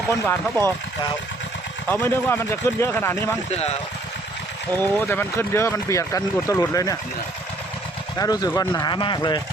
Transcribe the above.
คนหวานเขาบอก ครับ เขาไม่นึกว่ามันจะขึ้นเยอะขนาดนี้มั้ง ครับ โอ้โหแต่มันขึ้นเยอะมันเบียดกันอุตลุดเลยเนี่ย นะรู้สึกว่าหนามากเลย